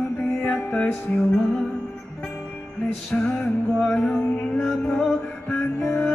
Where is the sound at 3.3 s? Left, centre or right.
Centre.